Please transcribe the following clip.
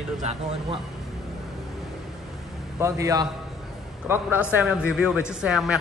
Đơn giản thôi đúng không ạ? Vâng thì các bác cũng đã xem em review về chiếc xe.